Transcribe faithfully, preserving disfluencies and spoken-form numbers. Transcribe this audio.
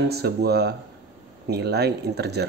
Sebuah nilai integer.